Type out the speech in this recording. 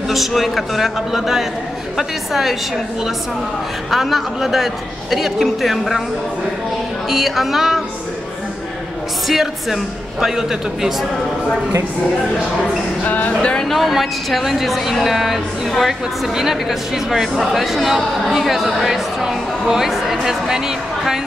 Душой, которая обладает потрясающим голосом, она обладает редким тембром, и она сердцем поет эту песню. There are no much challenges in work with Sabina because she's very professional. He has a very strong voice. It has many kinds.